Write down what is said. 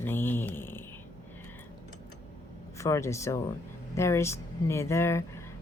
นี่ For the soul, there is neither.